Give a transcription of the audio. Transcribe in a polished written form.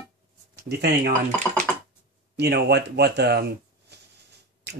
Depending on, you know, what the